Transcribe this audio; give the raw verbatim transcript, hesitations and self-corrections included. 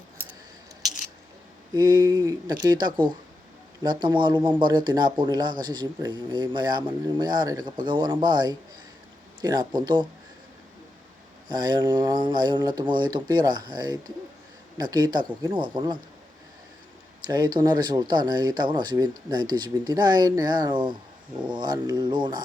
Eh, nakita ko, lahat ng mga lumang barya tinapon nila kasi siyempre, may mayaman yung may-ari, nakapagawa ng bahay, tinapon to. Ayaw na lang, ayaw na lang itong mga itong pira. Ay, nakita ko, kinuha ko na lang. Kaya ito na resulta, nakita ko na, nineteen seventy-nine, yan, o, Juan Luna.